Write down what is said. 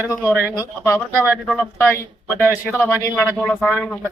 വരുന്നെന്ന് പറയുന്നത്. അപ്പൊ അവർക്ക് വേണ്ടിയിട്ടുള്ള മിഠായി, മറ്റേ ശീതളപാനീയങ്ങളടക്കമുള്ള സാധനങ്ങൾ നമ്മൾ.